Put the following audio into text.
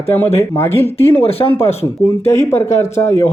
खात्यामध्ये मागील 3 वर्षांपासून कोणत्याही प्रकारचा.